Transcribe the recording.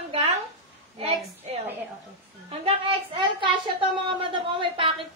Hanggang XL. Ay, oh, XL. Hanggang XL, kasya to mga madam. Oh, may pocket.